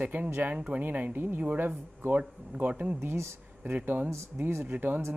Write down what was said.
2nd Jan 2019, you would have gotten these returns in